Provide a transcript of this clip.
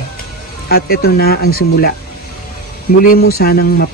At ito na ang simula. Muli mo sanang.